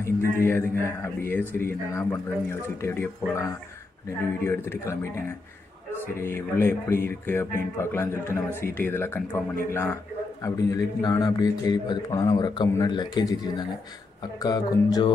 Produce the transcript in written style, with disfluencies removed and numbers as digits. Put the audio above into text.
ஹிந்தி தெரியாதுங்க. அப்படியே சரி என்னதான் பண்ணுறதுன்னு யோசிச்சுக்கிட்டே அப்படியே போகலாம் அப்படின்ட்டு வீடியோ எடுத்துகிட்டு கிளம்பிட்டேங்க. சரி உள்ளே எப்படி இருக்குது அப்படின்னு பார்க்கலான்னு சொல்லிட்டு நம்ம சீட்டு இதெல்லாம் கன்ஃபார்ம் பண்ணிக்கலாம் அப்படின்னு சொல்லிட்டு நானும் அப்படியே தேடி பார்த்து போனால் ஒரு அக்கா முன்னாடி லக்கேஜ் ஏற்றிருந்தாங்க. அக்கா கொஞ்சம்.